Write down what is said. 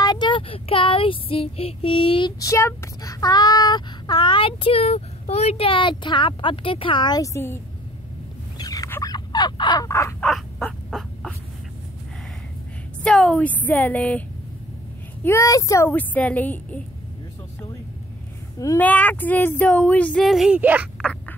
The car seat. He jumps onto the top of the car seat. So silly. You're so silly. You're so silly. Max is so silly.